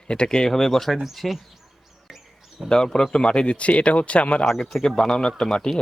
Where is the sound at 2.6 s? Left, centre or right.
Centre.